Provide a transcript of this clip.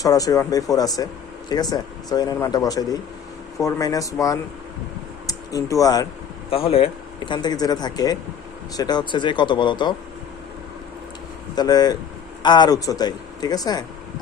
সরাসরি 1/4 আছে, ঠিক আছে? সো এন এর মানটা বসাই দিই, 4 minus 1 into r। তাহলে এখান থেকে যেটা থাকে সেটা হচ্ছে যে কত বলতো? তাহলে আর উচ্চতায়, ঠিক আছে?